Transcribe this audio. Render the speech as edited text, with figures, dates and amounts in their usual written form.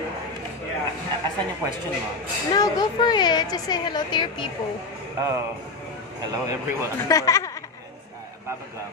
Asan yung question mo? No, go for it. Just say hello to your people. Oh, hello everyone. Bubba Gump.